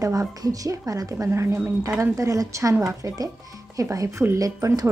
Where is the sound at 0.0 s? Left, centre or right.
Right.